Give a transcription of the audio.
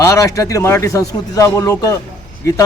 महाराष्ट्रातील मराठी संस्कृतीचा व लोकगीता.